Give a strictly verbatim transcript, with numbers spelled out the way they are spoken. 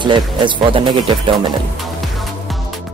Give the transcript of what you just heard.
Clip is for the negative terminal.